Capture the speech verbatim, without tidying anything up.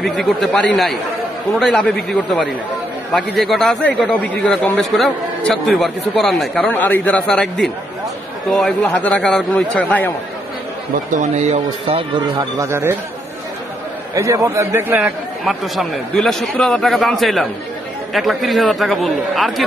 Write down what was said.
বিক্রি করতে পারি নাই, কোনোটাই লাভে বিক্রি করতে পারি নাই। বাকি যে কটা আছে এই কটাও বিক্রি করে কম বেশ করে ছাড়তে হইব, আর কিছু করার নাই, কারণ আর ঈদের আছে আর একদিন, তো এগুলো হাতে রাখার আর কোনো ইচ্ছা নাই আমার। বর্তমানে এই অবস্থা গরুর হাট বাজারের। এই যে দেখলেন এক মাত্র সামনে দুই লাখ সত্তর হাজার টাকা দাম চাইলাম, এক লাখ তিরিশ হাজার টাকা বললো। আর কি।